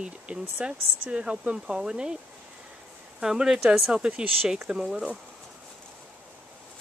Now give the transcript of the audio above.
Need insects to help them pollinate, but it does help if you shake them a little.